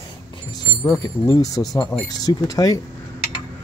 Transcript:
Okay, so I broke it loose so it's not like super tight.